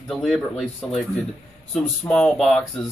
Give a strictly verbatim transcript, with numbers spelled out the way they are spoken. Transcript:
Deliberately selected some small boxes.